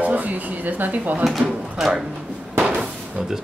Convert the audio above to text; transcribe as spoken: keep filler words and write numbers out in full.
So she, she there's nothing for her to climb. No, just.